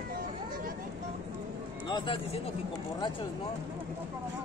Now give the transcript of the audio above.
No, estás diciendo que con borrachos no.